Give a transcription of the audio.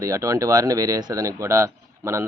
అటువంటి వారిని వేరేసేదానికి కూడా మన.